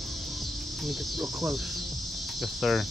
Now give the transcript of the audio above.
Let me get real close. Yes, sir.